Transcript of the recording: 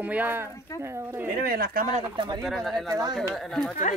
Como ya ahora ya. Míreme, en las cámaras del tamarindo. Pero en la noche.